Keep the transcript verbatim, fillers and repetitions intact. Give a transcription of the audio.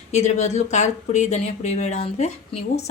ಇದ್ರ ಬದಲು ಖಾರದ ಪುಡಿ, ಧನಿಯಾ ಪುಡಿ ಬೇಡ ಅಂದರೆ ನೀವು.